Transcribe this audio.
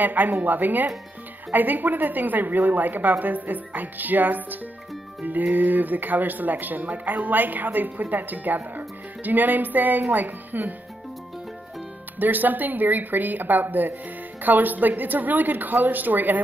And I'm loving it. I think one of the things I really like about this is I just love the color selection. Like, I like how they put that together. Do you know what I'm saying? Like, There's something very pretty about the colors. Like, it's a really good color story, and I